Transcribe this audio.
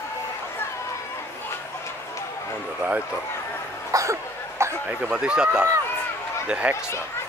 Oh, de ruiter. Kijk, wat is dat dan? De heks dan.